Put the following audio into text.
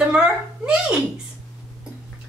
The Mernees.